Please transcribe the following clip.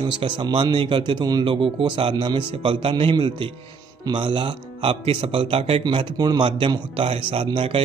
उसका सम्मान नहीं करते, तो उन लोगों को साधना में सफलता नहीं मिलती। माला आपकी सफलता का एक महत्वपूर्ण माध्यम होता है। साधना का।